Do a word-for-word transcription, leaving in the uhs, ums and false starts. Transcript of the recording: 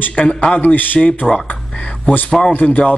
And oddly shaped rock was found in the.